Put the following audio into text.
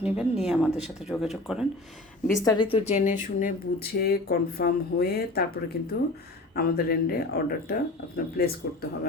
নেবেন, নিয়ে আমাদের সাথে যোগাযোগ করেন। বিস্তারিত জেনে শুনে বুঝে কনফার্ম হয়ে তারপরে কিন্তু আমাদের এন্ডে অর্ডারটা আপনার প্লেস করতে হবে।